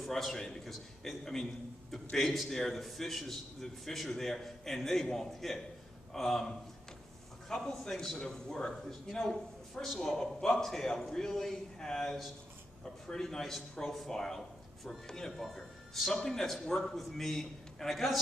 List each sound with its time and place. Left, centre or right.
0.0 s a man's voice: centre